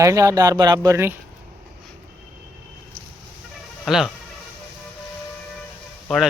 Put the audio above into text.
આ ડાર બરાબરની. હલો પડે.